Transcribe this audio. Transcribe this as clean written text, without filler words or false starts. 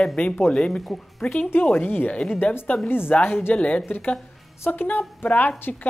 É bem polêmico, porque em teoria ele deve estabilizar a rede elétrica, só que na prática